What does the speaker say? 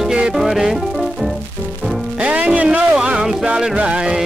Buddy. And you know I'm solid right.